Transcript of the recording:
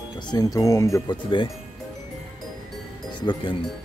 Just into Home Depot today. It's looking.